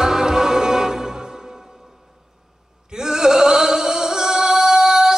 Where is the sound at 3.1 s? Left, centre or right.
Centre.